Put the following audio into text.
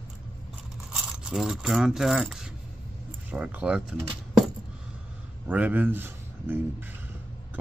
Silver contacts. Start collecting them. Ribbons. I mean,